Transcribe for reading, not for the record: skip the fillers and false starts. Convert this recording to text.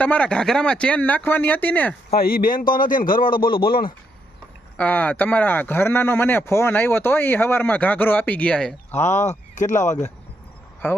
તમારા ઘાઘરામાં ચેન નાખવાની હતી ને? હા, એ બેન તો નથી ને, ઘરવાળો બોલો બોલો ને. હા, તમારા ઘરનાનો મને ફોન આવ્યો તો, એ હવારમાં ઘાઘરો આપી ગયા છે. હા, કેટલા વાગે?